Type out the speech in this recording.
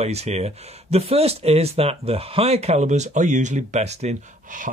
Here. The first is that the higher calibers are usually best in